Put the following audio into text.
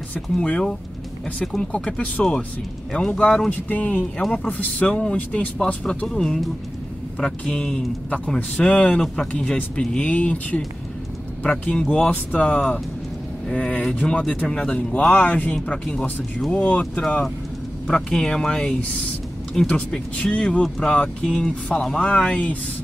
É ser como eu, é ser como qualquer pessoa, assim. É um lugar onde tem... É uma profissão onde tem espaço para todo mundo. Para quem tá começando, para quem já é experiente, para quem gosta de uma determinada linguagem, para quem gosta de outra, para quem é mais introspectivo, para quem fala mais.